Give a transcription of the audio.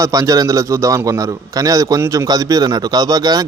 అది పంచర్ అయిందో చూద్దాం అనుకున్నారు. కానీ అది కొంచెం కదిపిరు అన్నట్టు. కదపగానే.